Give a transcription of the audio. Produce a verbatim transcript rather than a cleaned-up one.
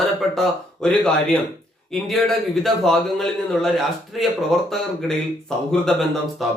പ്രധാനപ്പെട്ട ഒരു കാര്യം ഇന്ത്യയുടെ വിവിധ ഭാഗങ്ങളിൽ നിന്നുള്ള രാഷ്ട്രീയ പ്രവർത്തകർക്കിടയിൽ സൗഹൃദ ബന്ധം സ്ഥാപിച്ചു.